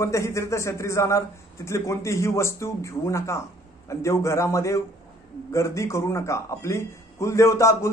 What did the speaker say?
कोणत्याही तीर्थक्षेत्री जाणार तिथली कोणतीही वस्तू घेऊ नका आणि देवघरामध्ये गर्दी करू नका. आपली कुलदेवता.